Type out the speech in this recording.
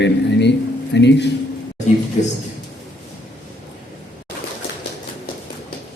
Aneesh, chief guest.